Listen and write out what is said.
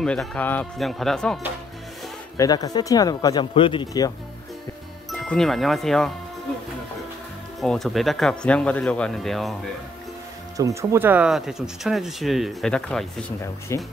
메다카 분양 받아서 메다카 세팅하는 것까지 한번 보여드릴게요. 자쿠님 안녕하세요. 네, 안녕하세요. 저 메다카 분양 받으려고 하는데요. 네. 좀 초보자한테 좀 추천해 주실 메다카가 있으신가요 혹시?